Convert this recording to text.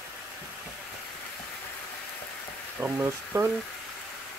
Almost done.